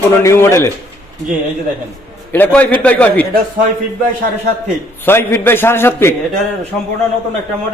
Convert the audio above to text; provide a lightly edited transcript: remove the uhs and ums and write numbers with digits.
কোনো নিউ মডেলের। জি, এই যে দেখেন। এটা কয় ফিট বাই কয় ফিট? এটা 6 feet by 7.5 fit. 6 feet by 7.5 fit. এটার সম্পূর্ণ নতুন একটা মডেল।